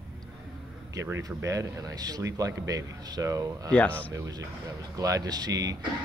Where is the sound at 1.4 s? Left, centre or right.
Right.